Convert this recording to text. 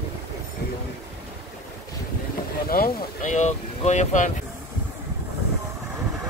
Then you go now and you go you find.